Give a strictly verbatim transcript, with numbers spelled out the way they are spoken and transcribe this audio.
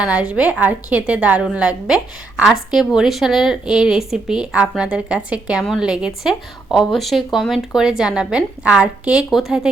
আসবে আর খেতে দারুণ লাগবে। আজকে বরিশালের এই রেসিপি আপনাদের কাছে কেমন লেগেছে অবশ্যই কমেন্ট করে জানাবেন। আর কে কোথায় থেকে।